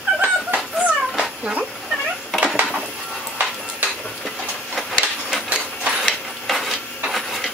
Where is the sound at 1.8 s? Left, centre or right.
Centre.